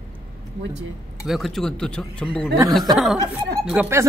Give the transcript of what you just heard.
뭐지? 왜 그쪽은 또 전복을 못 넣었어? 누가 뺏어?